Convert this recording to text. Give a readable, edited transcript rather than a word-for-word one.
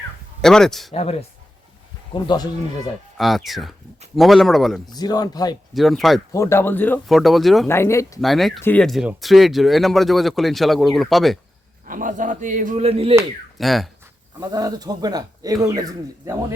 Average? Average কোনো দর্শক যদি নিতে চায়। আচ্ছা, মোবাইল নাম্বারটা বলেন। 015 015 400 400 98 98 380। 380। এই নাম্বারে যোগাযোগ করলে ইনশাল্লাহ গরুগুলো পাবে। আমার জানাতে এগুলো নিলে আমার জানাতে ঠকবে না এগুলো যেমন।